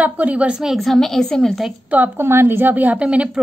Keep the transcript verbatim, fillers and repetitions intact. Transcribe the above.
आपको रिवर्स में एग्जाम में ऐसे मिलता है तो आपको मान लीजिए अब यहाँ पे मैंने।